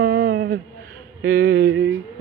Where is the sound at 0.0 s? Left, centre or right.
Right.